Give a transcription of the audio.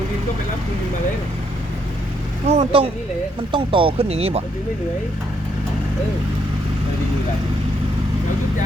รินทร์ก็ไปรับสุรินทร์มาเลย อ๋อมันต้อง นี่แหละ มันต้องต่อขึ้นอย่างนี้บ่ มันถึงไม่เหนื่อย เออ เรายุทธยา